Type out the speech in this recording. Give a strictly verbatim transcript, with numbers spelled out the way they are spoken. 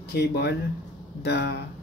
Cable, the